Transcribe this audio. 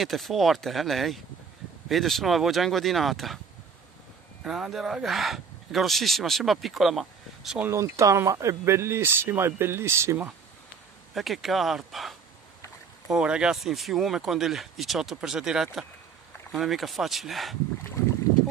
È forte, lei. Vedo se non l'avevo già inguadinata. Grande raga, è grossissima, sembra piccola ma sono lontano, ma è bellissima, è bellissima. E che carpa. Oh ragazzi, in fiume con del 18 presa diretta non è mica facile.